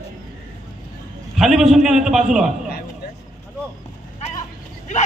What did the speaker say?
खाली बसून घ्या, नाही तर बाजूला व्हा.